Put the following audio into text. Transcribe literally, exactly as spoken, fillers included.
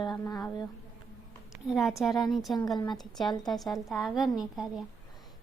કરવામાં આવ્યો. રાજા રાણી જંગલમાંથી ચાલતા ચાલતા આગળ નીકળ્યા.